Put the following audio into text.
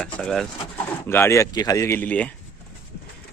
सगळ्या गाडी अख्खी खाली गेलेली आहे.